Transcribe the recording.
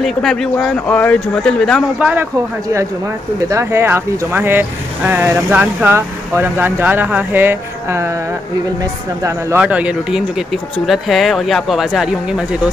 वालेकुम एवरीवन और जुमातुल विदा मुबारक हो। हाँ जी, आज जुमातुल विदा है, आखिरी जुमा है रमज़ान का और रमज़ान जा रहा है। We will miss Ramzan a lot. और ये रूटीन जो कि इतनी खूबसूरत है और ये आपको आवाज़ें आ रही होंगी मस्जिदों।